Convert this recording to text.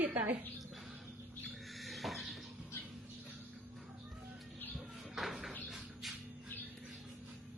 ตาย